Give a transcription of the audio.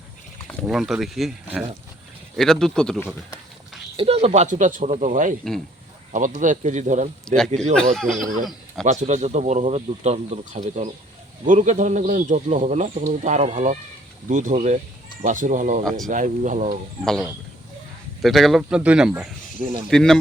ওলানটা দেখি। হ্যাঁ, এটার দুধ কতটুকু হবে? এটা তো বাছুরটা ছোট তো ভাই, আবার তো 1 কেজি ধরেন, 1.5 কেজিও হবে। বাছুরটা যত বড় হবে দুধটা তত খাবে, তখন গরুকে ধরেন এগুলো যত্ন হবে না, তখন কিন্তু আরো ভালো দুধ হবে, বাছুর ভালো হবে, গায়ে ভালো হবে। ভালো হবে। তো এটা গেল আপনার 2 নাম্বার। 2 নাম্বার। 3 number.